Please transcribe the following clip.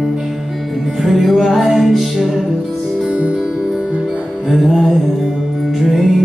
In pretty white shirts that I am dreaming.